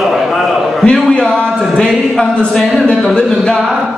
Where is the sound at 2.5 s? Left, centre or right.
Centre.